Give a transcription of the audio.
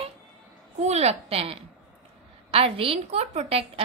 Cool रखते हैं। A raincoat protect.